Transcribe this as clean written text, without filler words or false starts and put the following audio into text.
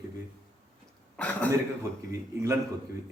Kibi, America khot kibi, England khot kibi.